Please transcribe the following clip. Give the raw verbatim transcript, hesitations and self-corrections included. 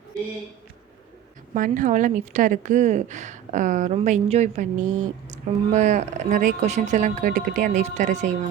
மன்ஹாவெல்லாம் இஃப்தாருக்கு ரொம்ப என்ஜாய் பண்ணி ரொம்ப நிறைய கொஷின்ஸ் எல்லாம் கேட்டுக்கிட்டே அந்த இஃப்தாரை செய்வாங்க.